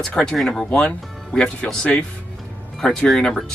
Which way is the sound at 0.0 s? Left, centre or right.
Centre.